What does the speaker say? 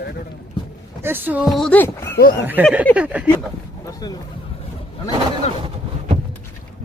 യശോദേ.